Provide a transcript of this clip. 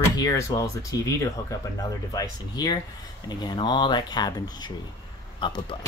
Here, as well as the TV to hook up another device in here. And again, all that cabinetry up above.